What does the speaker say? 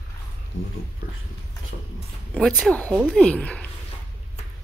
Little person. Something. What's it holding?